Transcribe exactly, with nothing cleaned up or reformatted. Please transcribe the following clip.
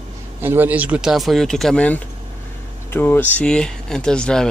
and when is good time for you to come in to see and test drive it.